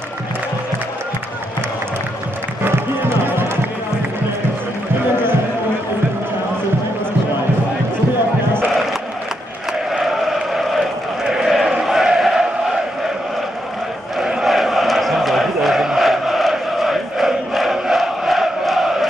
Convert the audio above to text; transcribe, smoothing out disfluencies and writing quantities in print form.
Wie immer.